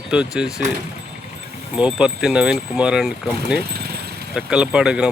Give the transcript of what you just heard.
వచ్చేసి Moparthi Naveen Kumar and company, Takkalapadu గ్రామం.